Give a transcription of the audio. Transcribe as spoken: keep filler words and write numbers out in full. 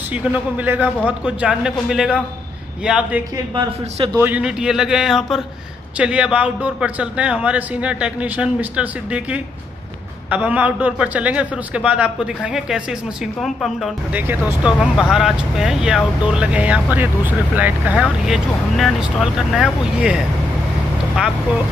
सीखने को मिलेगा, बहुत कुछ जानने को मिलेगा। ये आप देखिए एक बार फिर से दो यूनिट ये लगे हैं यहाँ पर। चलिए अब आउटडोर पर चलते हैं। हमारे senior technician mister Siddiqui, अब हम आउटडोर पर चलेंगे, फिर उसके बाद आपको दिखाएंगे कैसे इस मशीन को हम पंप डाउन। देखिए दोस्तों, अब हम बाहर आ चुके हैं। ये आउटडोर लगे हैं यहाँ पर, ये दूसरे फ्लाइट का है और ये जो हमने अनइंस्टॉल करना है वो ये है। तो आपको।